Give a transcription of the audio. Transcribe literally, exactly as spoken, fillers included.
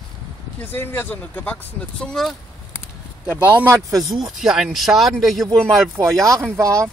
Hier sehen wir so eine gewachsene Zunge. Der Baum hat versucht, hier einen Schaden, der hier wohl mal vor Jahren war,